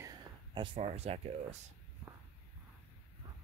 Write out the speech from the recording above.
as far as that goes.